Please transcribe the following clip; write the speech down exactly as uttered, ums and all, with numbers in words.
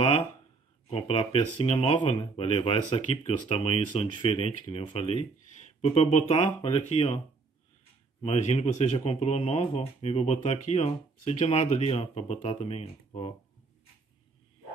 Lá comprar a pecinha nova, né? Vai levar essa aqui, porque os tamanhos são diferentes, que nem eu falei. Foi pra botar, olha aqui, ó. Imagina que você já comprou nova, ó. Eu vou botar aqui, ó. Não precisa de nada ali, ó, pra botar também, ó.